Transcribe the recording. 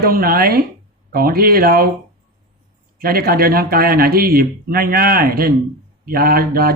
ตรงไหนของที่เรา ใช้ในการเดินทางไกลอันไหนที่หยิบง่ายๆเช่นยา